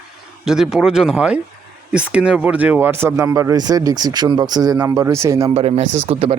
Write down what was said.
যদি প্রয়োজন হয় স্ক্রিনের উপর যে হোয়াটসঅ্যাপ নাম্বার রয়েছে, ডিসক্রিপশন বক্সে যে নাম্বার রয়েছে, এই নাম্বারে মেসেজ করতে পারেন।